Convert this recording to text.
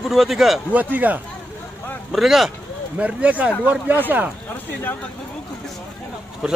23. 23. Merdeka. Merdeka, luar biasa.